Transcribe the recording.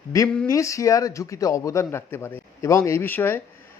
ডিমনেশিয়ার ঝুঁকিতে অবদান রাখতে পারে এবং এই বিষয়ে।